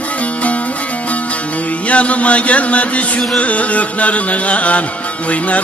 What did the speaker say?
Yanıma gelmedi çürük narından.